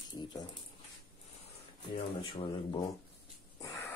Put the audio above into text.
Какие-то. Явно человек был.